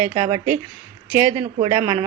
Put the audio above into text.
కాబట్టి చేదును కూడా మనం.